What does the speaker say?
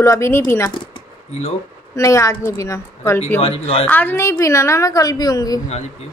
बोलो अभी नहीं पीना। P low. नहीं आज नहीं पीना, कल पीऊंगी। आज नहीं पीना ना, मैं कल पीऊंगी।